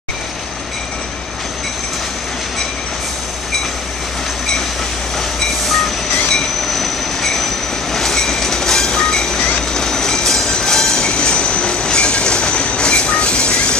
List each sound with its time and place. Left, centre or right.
6.3 s train: centre